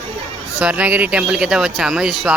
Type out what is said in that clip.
స్వర్ణగిరి టెంపుల్కి అయితే వచ్చాము. ఇది.